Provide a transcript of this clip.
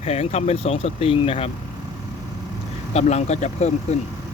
ผงทำเป็น2 string นะครับ กำลังก็จะเพิ่มขึ้น